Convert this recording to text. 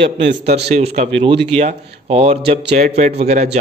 अपने स्तर से उसका विरोध किया और जब चैट वैट वगैरह।